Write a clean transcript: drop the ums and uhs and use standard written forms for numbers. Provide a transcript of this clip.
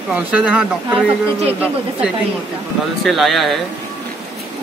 औषध, हाँ, डॉक्टर। फक्त चेकिंग होतं सकाळी चेकिंग होते. कल से लाया है।